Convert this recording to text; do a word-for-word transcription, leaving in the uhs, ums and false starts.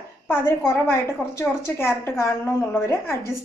അപ്പം അതിന് കുറവായിട്ട് കുറച്ച് കുറച്ച് ക്യാരറ്റ് കാണണമെന്നുള്ളവർ അഡ്ജസ്റ്റ്.